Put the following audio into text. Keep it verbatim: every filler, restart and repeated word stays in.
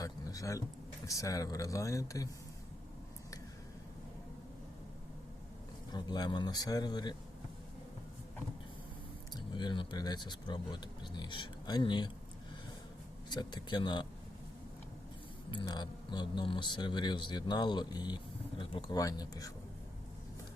Так, на жаль, сервер зайнятий. Проблема на сервері. Ймовірно, прийдеться спробувати пізніше. А ні. Все-таки на, на, на одному з серверів з'єднало і розблокування пішло.